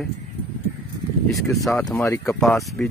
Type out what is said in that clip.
इसके साथ हमारी कपास भी।